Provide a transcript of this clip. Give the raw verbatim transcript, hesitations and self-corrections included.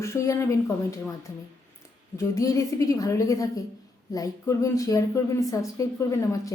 অবশ্যই জানাবেন কমেন্টের মাধ্যমে। যদি এই রেসিপিটি ভালো লেগে থাকে, লাইক করবেন, শেয়ার করবেন, সাবস্ক্রাইব করবেন আমার।